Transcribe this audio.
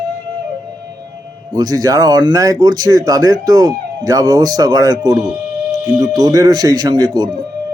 বলছে যারা অন্যায় করছে তাদের তো যা ব্যবস্থা করার করব, কিন্তু তোদেরও সেই সঙ্গে করব।